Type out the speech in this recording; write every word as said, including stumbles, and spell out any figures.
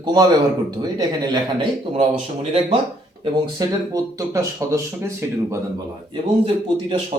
Coma ব্যবহার করতে হবে, এটা এখানে লেখা নেই, তোমরা অবশ্যই মনে রাখবা। এবং সেটের প্রত্যেকটা সদস্যকে সেটের উপাদান বলা হয় এবং যে প্রতিটা।